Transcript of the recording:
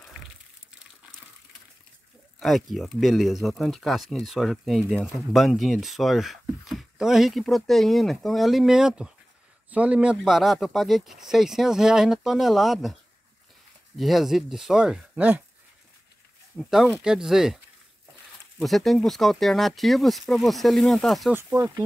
Aqui, ó, que beleza. Olha o tanto de casquinha de soja que tem aí dentro. Bandinha de soja. Então é rico em proteína. Então é alimento. Só alimento barato. Eu paguei R$ 600 na tonelada de resíduo de soja, né? Então, quer dizer, você tem que buscar alternativas para você alimentar seus porquinhos.